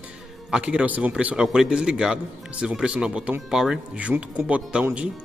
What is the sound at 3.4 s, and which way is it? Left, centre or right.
Speech, centre.